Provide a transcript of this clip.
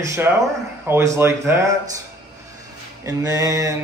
Shower, always like that. And then